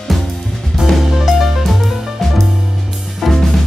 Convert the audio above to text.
(no speech)